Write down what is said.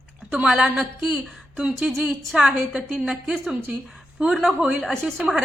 तुम्हाला नक्की तुमची जी इच्छा आहे तर ती नक्कीच तुमची पूर्ण होईल अशी.